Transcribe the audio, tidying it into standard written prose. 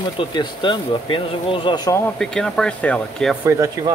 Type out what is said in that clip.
Como eu estou testando, apenas eu vou usar só uma pequena parcela, que foi da ativação.